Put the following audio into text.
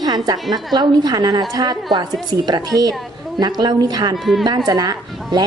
ทานจากนักเล่านิทานนานาชาติกว่า 14 ประเทศ นักเล่านิทานพื้นบ้านจะนะ และ